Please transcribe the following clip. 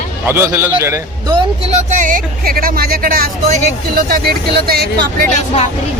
अजून असेल ना तुझ्याकडे? 2 किलोचा एक खेकडा माझ्याकडे असतो, 1 किलोचा, 1.5 किलोचा एक पापलेट असतो.